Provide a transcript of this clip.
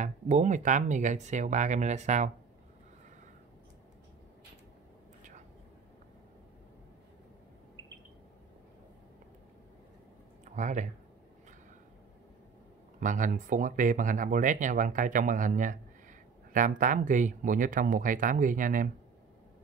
48 megapixel, 3 camera sau. Quá đẹp. Màn hình Full HD, màn hình AMOLED nha, vân tay trong màn hình nha. RAM 8GB, bộ nhớ trong 128GB nha anh em.